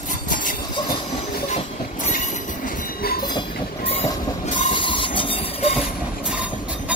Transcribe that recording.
(no speech)